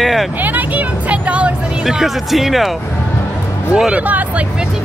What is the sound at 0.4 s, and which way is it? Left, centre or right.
Music, right.